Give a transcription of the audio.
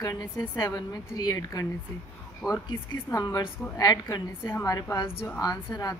करने से, 7 में 3 ऐड करने से, और किस किस नंबर्स को ऐड करने से हमारे पास जो आंसर आता।